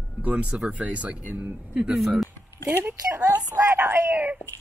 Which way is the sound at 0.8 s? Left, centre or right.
Right.